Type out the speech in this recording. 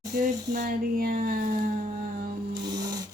Good Mariam.